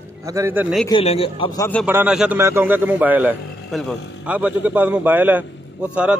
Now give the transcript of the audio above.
अगर इधर नहीं खेलेंगे, अब सबसे बड़ा नशा तो मैं कहूँगा कि मोबाइल है। बिल्कुल। अब बच्चों के पास मोबाइल है, वो सारा।